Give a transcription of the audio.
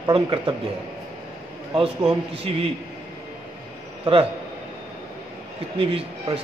परम कर्तव्य है और उसको हम किसी भी तरह कितनी भी।